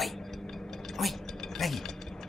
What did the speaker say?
Oi, Maggie.